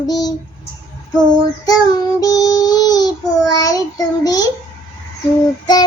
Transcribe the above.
പൂത്തുമ്പി പൂവാലിത്തുമ്പി പൂക്കൾ.